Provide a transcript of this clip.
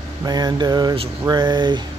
Mando's Rey.